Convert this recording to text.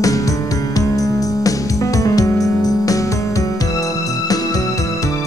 (no speech)